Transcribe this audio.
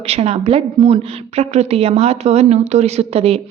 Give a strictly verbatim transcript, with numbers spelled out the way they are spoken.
ಕ್ಷಣ blood Moon ಪ್ರಕೃತಿಯ ಮಹತ್ವವನ್ನು ತೋರಿಸುತ್ತದೆ.